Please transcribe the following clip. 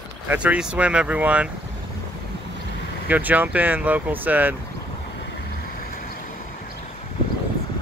That's where you swim, everyone. Go jump in, local said.